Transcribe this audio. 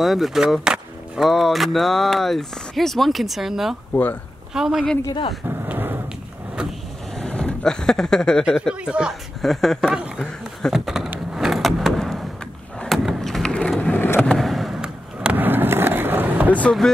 Land it though. Oh, nice. Here's one concern though. What? How am I going to get up? It's really hot. This will be